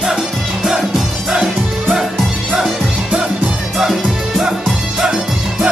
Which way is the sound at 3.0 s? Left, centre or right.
Right.